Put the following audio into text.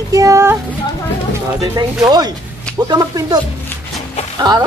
Thank you. Say thank you. Oy! Huwag ka magpindot. Araw.